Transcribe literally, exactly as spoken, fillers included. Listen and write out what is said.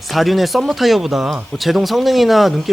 사륜의 summer 타이어보다 뭐 제동 성능이나 눈길.